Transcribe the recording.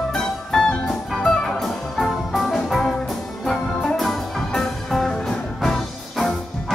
(no speech)